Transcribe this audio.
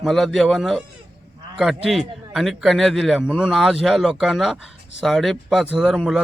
मला देवानं काठी आणि कन्या दिल्या, म्हणून आज ह्या लोकांना 5,500 मुला.